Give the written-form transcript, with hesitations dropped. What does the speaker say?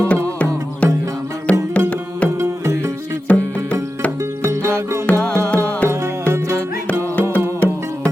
আমার বন্ধু এসেছে, না গো না, চাঁদ নয়।